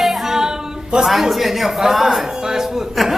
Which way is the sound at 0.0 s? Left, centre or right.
Centre.